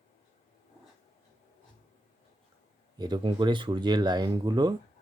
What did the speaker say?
এরকম করে সূর্যের লাইনগুলো।